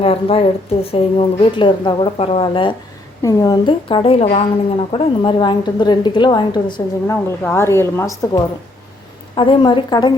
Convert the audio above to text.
இருந்தால் எடுத்து செய்யுங்க. உங்கள் வீட்டில் இருந்தால் கூட பரவாயில்ல. நீங்கள் வந்து கடையில் வாங்கினீங்கன்னா கூட இந்த மாதிரி வாங்கிட்டு வந்து 2 கிலோ வாங்கிட்டு வந்து செஞ்சிங்கன்னா உங்களுக்கு 6-7 மாதத்துக்கு வரும். அதே மாதிரி கடைங்க.